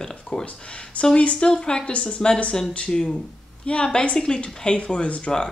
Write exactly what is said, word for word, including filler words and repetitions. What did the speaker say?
Of course. So he still practices medicine to, yeah, basically to pay for his drugs.